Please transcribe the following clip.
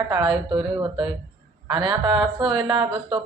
कंटाळा येतोय रे होतंय. आणि आता सवय लागस तो.